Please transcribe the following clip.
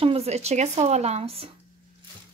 Idishimizni ichiga solib olamiz.